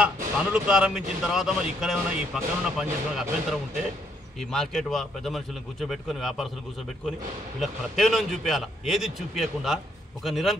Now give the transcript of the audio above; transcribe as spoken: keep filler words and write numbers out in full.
పనులు ప్రారంభించిన తర్వాత మరి ఇక్కడ ఏమైనా ఈ పక్కనున్న పని చేసుకునే అభ్యంతరం ఉంటే ఈ మార్కెట్ పెద్ద మనుషులను కూర్చోబెట్టుకొని, వ్యాపారస్తులను కూర్చోబెట్టుకొని వీళ్ళకి ప్రత్యామ్నాయం చూపించాలి. ఏది చూపించకుండా ఒక నిరంకుశ.